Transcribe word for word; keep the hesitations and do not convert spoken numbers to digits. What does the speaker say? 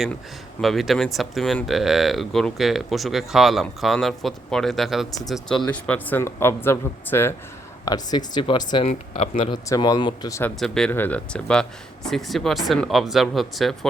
বা vitamin supplement গরুকে, পশুকে খাওয়ালাম, খাওয়ানোর পরে দেখা যাচ্ছে যে চল্লিশ পার্সেন্ট অবজার্ভ হচ্ছে আর সিক্সটি পার্সেন্ট আপনার হচ্ছে মলমূত্রের সাহায্যে বের হয়ে যাচ্ছে, বা sixty percent observe হচ্ছে।